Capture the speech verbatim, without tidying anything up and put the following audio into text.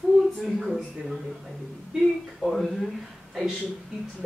Foods Mhm. because they will make my baby big, or Mhm. I should eat.